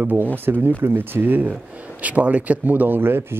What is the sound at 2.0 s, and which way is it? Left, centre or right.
Speech, right.